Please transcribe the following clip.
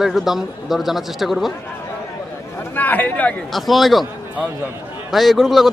একটু দাম দর জানার চেষ্টা করব। আসসালামু আলাইকুম ভাই, এই গরুগুলো?